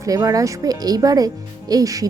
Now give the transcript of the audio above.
Flavour আসবে। এইবারে এই